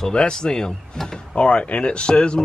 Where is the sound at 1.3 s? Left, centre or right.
Left.